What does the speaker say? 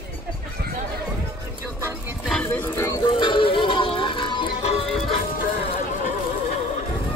Yo te quité el vestido.